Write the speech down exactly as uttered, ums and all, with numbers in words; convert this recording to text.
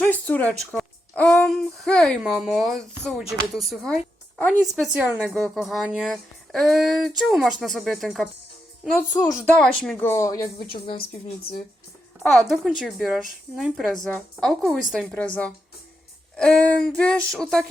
Cześć, córeczko. Um, hej, mamo, co u ciebie tu słychać? A nic specjalnego, kochanie. Yy, czemu masz na sobie ten kap... No cóż, dałaś mi go, jak wyciągnąłem z piwnicy. A, dokąd się wybierasz? Na imprezę. A u kogo jest ta impreza? Ym, wiesz, u takiej